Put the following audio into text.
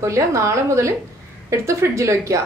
കുഴപ്പമില്ല. നാളെ മുതൽ എടുത്ത് ഫ്രിഡ്ജിൽ വയ്ക്കുക.